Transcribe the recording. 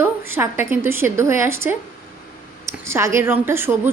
শাকটা কিন্তু সেদ্ধ হয়ে আসছে। শাকের রঙটা সবুজ।